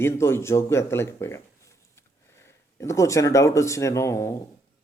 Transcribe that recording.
దీంతో ఈ జగ్గు ఎత్తలేకపోయాను. ఎందుకో చిన్న డౌట్ వచ్చి నేను.